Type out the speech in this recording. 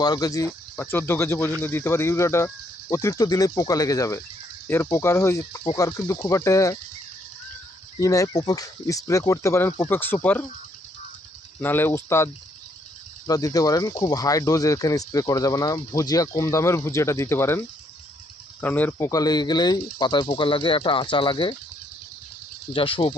12 KG বা 14 KG পর্যন্ত দিতে পারে। ইউরিয়াটা অতিরিক্ত দিলেই পোকা লেগে যাবে। এর পোকার কিন্তু খুব একটা ই নেই। পোপেক্স স্প্রে করতে পারেন, পোপেক্স সুপার, নাহলে উস্তাদটা দিতে পারেন। খুব হাই ডোজ এখানে স্প্রে করা যাবে না। ভুজিয়া, কম দামের ভুজিয়াটা দিতে পারেন, কারণ এর পোকা লেগে গেলেই পাতায় পোকা লাগে, একটা আঁচা লাগে, যা।